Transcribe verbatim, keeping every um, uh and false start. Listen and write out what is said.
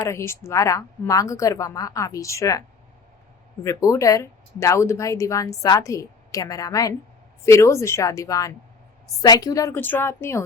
રહીશ દ્વારા માંગ કરવામાં આવી છે. રિપોર્ટર દાઉદભાઈ દિવાન સાથે કેમેરામેન ફિરોઝ શાહ દિવાન, સેક્યુલર ગુજરાત ન્યૂઝ.